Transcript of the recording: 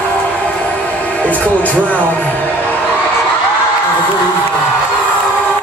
It's called Drown. Have a good evening.